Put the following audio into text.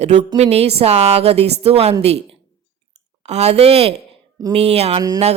రుక్మిణి సాగదీస్తూ అంది. అదే మీ అన్న.